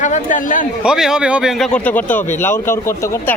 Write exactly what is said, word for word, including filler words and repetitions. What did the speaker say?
হবে হবে হবে, এঙ্কা করতে করতে হবে, লাউর কাউর করতে করতে।